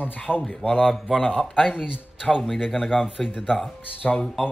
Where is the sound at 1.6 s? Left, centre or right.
Right.